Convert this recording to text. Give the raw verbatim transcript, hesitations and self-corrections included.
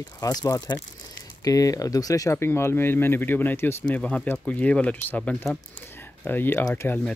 ख़ास बात है कि दूसरे शॉपिंग मॉल में मैंने वीडियो बनाई थी, उसमें वहाँ पे आपको ये वाला जो साबुन था ये आठ रियाल में।